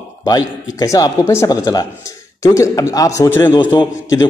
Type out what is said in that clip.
भाई कैसा आपको कैसे पता चला? क्योंकि अब आप सोच रहे हैं दोस्तों कि देखो।